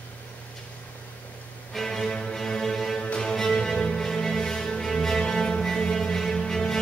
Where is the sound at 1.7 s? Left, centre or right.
Centre.